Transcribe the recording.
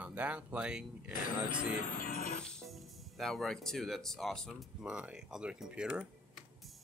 On that playing, and let's see, that worked too. That's awesome. My other computer.